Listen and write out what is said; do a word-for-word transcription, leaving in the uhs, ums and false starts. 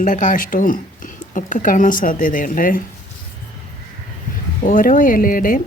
കാഷ്ടവും ഒക്കെ കാണാൻ സാധ്യതയുണ്ട്. ഓരോ ഇലയുടെയും.